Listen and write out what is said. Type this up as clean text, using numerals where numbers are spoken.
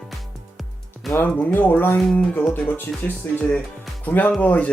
난 문명 온라인 그것도 이거 GTX 이제 구매한 거 이제.